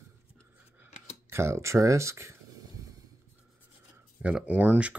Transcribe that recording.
Kyle Trask. Got an orange.